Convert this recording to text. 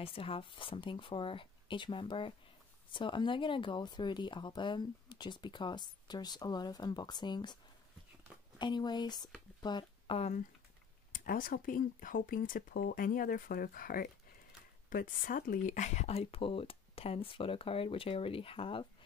Nice to have something for each member. So I'm not gonna go through the album just because there's a lot of unboxings anyways, but I was hoping to pull any other photocard, but sadly I pulled Ten's photocard, which I already have.